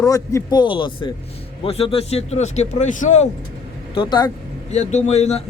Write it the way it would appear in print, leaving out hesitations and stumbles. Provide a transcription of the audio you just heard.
Полоси. Бо що дощик трошки пройшов, то так, я думаю,